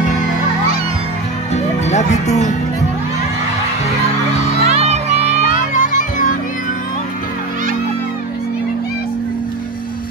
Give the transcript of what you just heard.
Love you too.